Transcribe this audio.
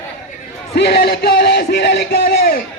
சீரழிக்காதே, சீரழிக்காதே.